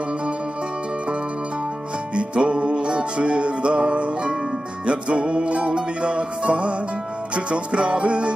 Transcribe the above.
I toczy je w dal, jak w dolinach fal, krzycząc kraby.